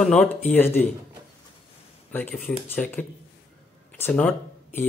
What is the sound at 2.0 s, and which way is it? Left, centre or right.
Speech, centre.